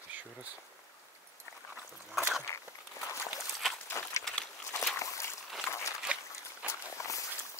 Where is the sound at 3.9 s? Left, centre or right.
Left.